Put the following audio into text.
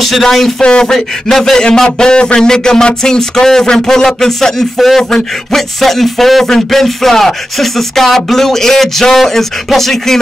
Shit, I ain't for it. Never am I boring, nigga. My team scoring. Pull up in something foreign, with something foreign. Been fly since the sky blue Air Jordans. Plus she clean.